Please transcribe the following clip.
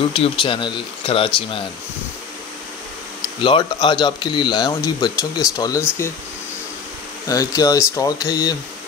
YouTube channel Karachi man. Lot आज आपके लिए लाया हूँ जी बच्चों के स्ट्रॉलर्स के। क्या स्टॉक है ये।